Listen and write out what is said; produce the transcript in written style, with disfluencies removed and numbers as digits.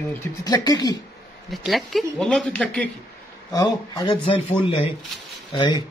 انت بتتلككي. بتلكك؟ والله بتتلككي. اهو حاجات زي الفل اهي اهي.